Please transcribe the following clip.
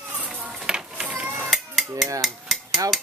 Yeah. How